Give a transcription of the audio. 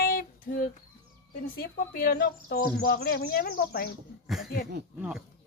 ถือเป็น10 กว่าปีแล้วนกโตบอกเลขไม่ใช่มันบ่ไปประเทศ เนาะ